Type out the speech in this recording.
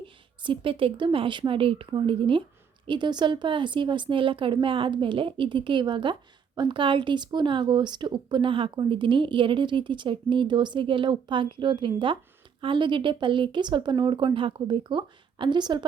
ಸಿಪ್ಪೆ ತೆಗೆದು ಮ್ಯಾಶ್ ಮಾಡಿ ಇಟ್ಕೊಂಡಿದ್ದೀನಿ. ಇದು ಸ್ವಲ್ಪ ಹಸಿ ವಾಸನೆ ಎಲ್ಲ ಕಡಿಮೆ ಆದಮೇಲೆ ಇದಕ್ಕೆ ಇವಾಗ ಒಂದು 1/4 ಟೀ ಸ್ಪೂನ್ ಆಗುವಷ್ಟು ಉಪ್ಪನ್ನು ಹಾಕ್ಕೊಂಡಿದ್ದೀನಿ. ಎರಡು ರೀತಿ ಚಟ್ನಿ ದೋಸೆಗೆಲ್ಲ ಉಪ್ಪು ಹಾಕಿರೋದ್ರಿಂದ ಆಲೂಗೆಡ್ಡೆ ಪಲ್ಯಕ್ಕೆ ಸ್ವಲ್ಪ ನೋಡ್ಕೊಂಡು ಹಾಕೋಬೇಕು. ಅಂದರೆ ಸ್ವಲ್ಪ.